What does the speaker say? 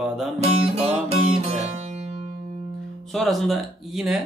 Fa'dan mi, fa, mi, re. Sonrasında yine.